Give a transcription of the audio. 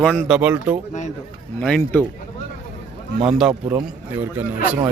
122 92 Mandapuram. ఎవరికైనా అవసరం.